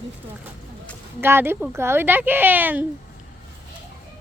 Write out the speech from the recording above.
গাদি পোকা, ওই দেখেন।